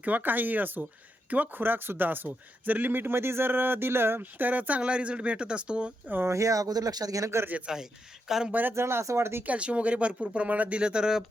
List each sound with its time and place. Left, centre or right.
0.0 s speech: right
6.2 s speech: right
7.7 s speech: centre
8.7 s speech: right
9.4 s speech: right